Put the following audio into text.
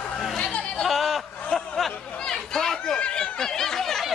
Parker!